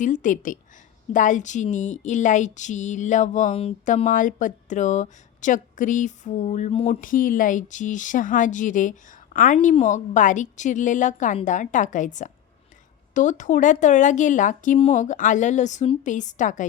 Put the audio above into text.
ते ते दालचिनी, इलायची, लवंग, तमालपत्र, चक्रीफूल, मोठी इलायची, शहाजिरे आणि मग बारीक चिरलेला कांदा टाकायचा. तो थोडा तळला गेला की मग आलं लसूण पेस्ट टाकायची.